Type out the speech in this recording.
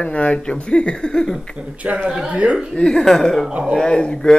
Not to puke. Try not to puke? Yeah, that's good.